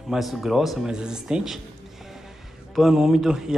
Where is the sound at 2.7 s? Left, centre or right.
Centre.